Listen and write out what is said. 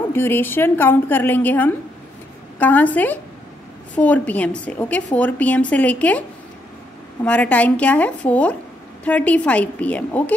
Duration count कर लेंगे हम कहाँ से, 4 PM से। ओके, 4 PM से लेके हमारा टाइम क्या है, 4:35 PM। Okay.